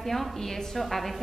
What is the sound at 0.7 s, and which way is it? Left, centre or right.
Speech, centre.